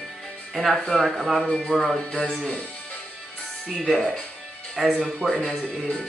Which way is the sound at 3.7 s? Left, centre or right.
Centre.